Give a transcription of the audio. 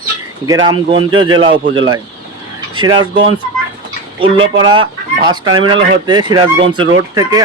গ্রামগঞ্জ, জেলা, উপজেলায়। Sirajganj Ullapara bus terminal হতে সিরাজগঞ্জ রোড থেকে।